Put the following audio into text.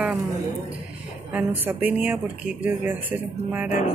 A Nusa Penida porque creo que va a ser maravilloso.